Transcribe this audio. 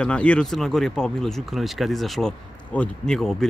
Jer u Crnoj Gori je pao Milo Đukanović kad izašlo od njegovog.